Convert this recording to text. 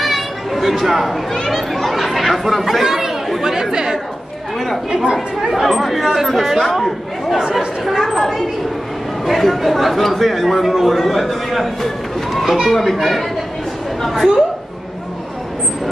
Good job. That's what I'm saying. What is it? Wait up. No. Don't be out there to slap you. Okay. That's what I'm saying. I want to know what it was. Tortuga, mija, eh? Two?